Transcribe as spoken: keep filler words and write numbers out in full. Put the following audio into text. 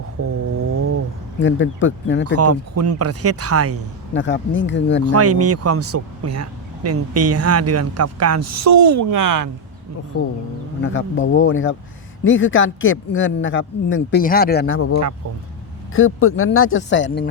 โอ้โห เงินเป็นปึกนะเป็นปึก ขอบคุณประเทศไทย นะครับ นี่คือเงินนะ ค่อยมีความสุขเนี่ยฮะหนึ่งปีห้าเดือนกับการสู้งาน โอ้โหนะครับบาโวนี่ครับ นี่คือการเก็บเงินนะครับหนึ่งปีห้าเดือนนะบาโว ครับผม คือปึกนั้นน่าจะแสนหนึ่ง.